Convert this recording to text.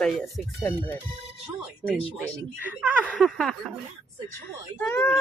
Kaya 600. Maintain.